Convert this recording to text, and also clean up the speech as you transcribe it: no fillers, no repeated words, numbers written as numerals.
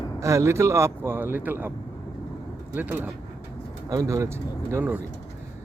হ্যাঁ, little up, little up, little up. আমি ধরেছি, don't worry.